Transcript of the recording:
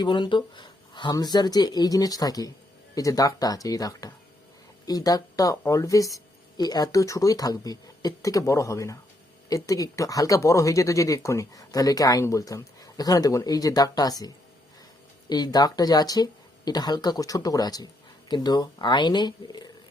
বলুন তো, হামজার যে এই জিনিস থাকে, এই যে দাগটা আছে, এই দাগটা অলওয়েজ এই এত ছোটই থাকবে, এর থেকে বড় হবে না। এর থেকে একটু হালকা বড় হয়ে যেত যদি এক্ষুনি, তাহলে একে আইন বলতাম। এখানে দেখুন, এই যে দাগটা আছে, এই দাগটা যে আছে, এটা হালকা ছোট্ট করে আছে, কিন্তু আইনে।